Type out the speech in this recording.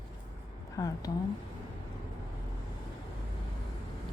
Pardon.